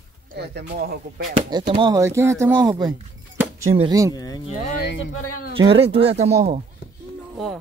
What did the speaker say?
Este mojo ocupemos. Este mojo, ¿de quién es este mojo, pues? Chimirrín. Chimirrín, ¿tú de este mojo? No.